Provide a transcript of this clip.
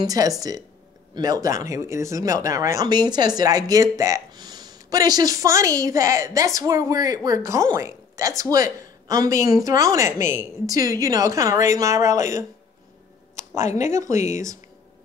Tested. Meltdown here. This is meltdown, right? I'm being tested. I get that. But it's just funny that that's where we're going. That's what I'm being thrown at me to, you know, kind of raise my eyebrow like, nigga, please.